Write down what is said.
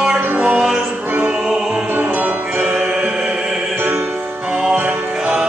Was broken on.